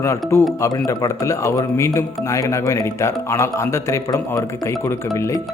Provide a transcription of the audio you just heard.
நாள் 2 அப்படின்ற படத்தில் அவர் மீண்டும் நாயகனாகவே நடித்தார். ஆனால் அந்த திரைப்படம் அவருக்கு கை கொடுக்கவில்லை.